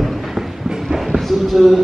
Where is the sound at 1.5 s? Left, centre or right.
Centre.